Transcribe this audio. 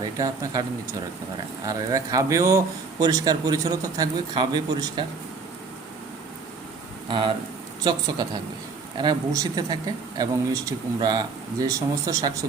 এটা আপনার খাটের নিচেও রাখতে পারেন। আর এরা খাবেও পরিষ্কার পরিচ্ছন্নতা থাকবে, খাবে পরিষ্কার আর চকচকা থাকবে। এরা বড়শিতে থাকে এবং মিষ্টি কুমড়া যে সমস্ত শাকসবজি।